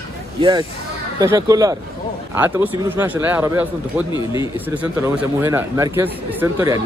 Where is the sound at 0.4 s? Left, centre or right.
Centre.